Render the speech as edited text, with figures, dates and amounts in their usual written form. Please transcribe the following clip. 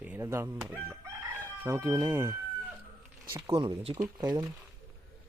പേരെന്താണെന്നൊന്നും അറിയില്ല. നമുക്കിവനെ ചിക്കു എന്ന് വിളിക്കാം. ചിക്കു കൈ തന്നെ.